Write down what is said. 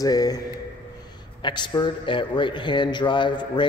A expert at right-hand drive.